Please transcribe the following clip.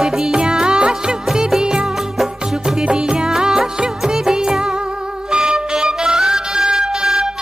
शुक्रिया शुक्रिया शुक्रिया शुक्रिया।